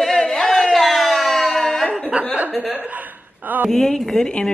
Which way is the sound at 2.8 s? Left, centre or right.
Right.